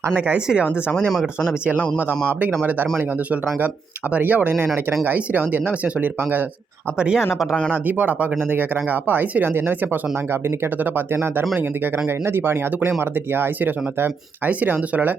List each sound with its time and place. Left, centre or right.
0.3 s speech: centre
1.1 s speech: centre
4.1 s speech: right
7.0 s speech: centre
7.7 s speech: right